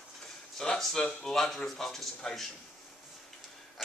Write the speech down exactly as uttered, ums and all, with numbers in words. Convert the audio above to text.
So that's the ladder of participation.